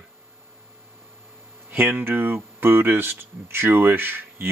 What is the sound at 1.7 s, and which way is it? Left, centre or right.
Speech, right.